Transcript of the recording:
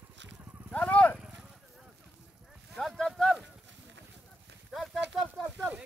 چل اوئے۔ چل، چل، چل۔ چل، چل، چل، چل، چل۔